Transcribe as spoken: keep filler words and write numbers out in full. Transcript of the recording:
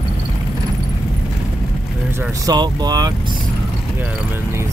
There's our salt blocks. We got them in these.